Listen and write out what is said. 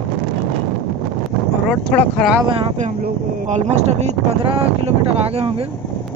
Road थोड़ा ख़राब है यहाँ पे, हम लोग ऑलमोस्ट अभी 15 किलोमीटर आगे होंगे।